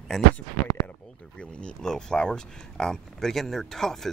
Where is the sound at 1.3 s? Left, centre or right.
Centre.